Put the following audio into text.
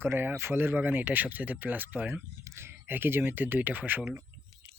করা ফলের বাগানে এটা সবচেয়ে প্লাস পয়েন্ট, একই জমিতে দুইটা ফসল।